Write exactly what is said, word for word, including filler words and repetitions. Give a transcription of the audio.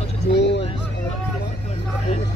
No, it's uh,